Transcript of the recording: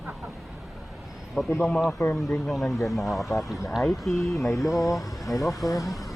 Iba't ibang mga firm din yung nandyan, mga kapapi. May IT, may law firm.